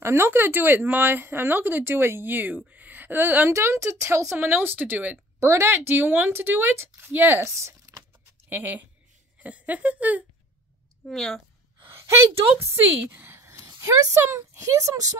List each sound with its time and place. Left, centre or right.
0.0 s speech: right
2.7 s a sound: right
3.5 s speech: right
4.4 s speech: right
5.4 s speech: right
5.7 s speech: right
7.3 s speech: right
8.5 s speech: right
11.1 s speech: centre
12.0 s speech: right